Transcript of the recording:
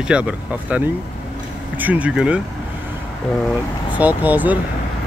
Dekabr, haftaning 3-kuni. Soat hozir.